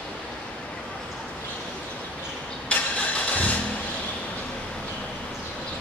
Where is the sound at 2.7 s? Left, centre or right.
Left.